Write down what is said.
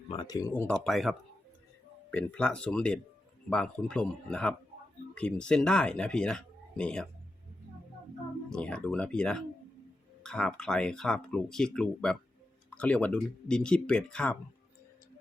มาถึงองค์ต่อไปครับ เป็นพระสมเด็จบางขุนพรหมนะครับ พิมพ์เส้นได้นะพี่นะนี่ครับ นี่ฮะดูนะพี่นะ คาบใครคาบกลูขี้กลูแบบเขาเรียกว่าดินขี้เป็ดคาบ